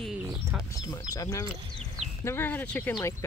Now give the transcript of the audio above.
Touched much. I've never had a chicken like that.